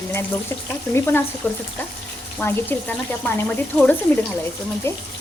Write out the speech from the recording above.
नाहीत, बघू शकता. तुम्ही पण असं करू शकता. वांगी चिरताना त्या पाण्यामध्ये थोडंसं मीठ घालायचं, म्हणजे.